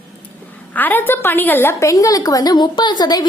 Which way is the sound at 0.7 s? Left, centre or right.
Left.